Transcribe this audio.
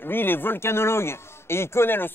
Lui, il est volcanologue et il connaît le